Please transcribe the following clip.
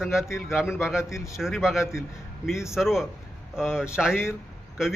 संघातील, ग्रामीण भागातील, शहरी भागातील मी सर्व शाहीर, कवी.